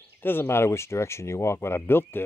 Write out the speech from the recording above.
Doesn't matter which direction you walk, but I built